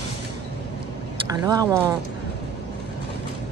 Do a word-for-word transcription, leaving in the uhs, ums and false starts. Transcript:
I know I want.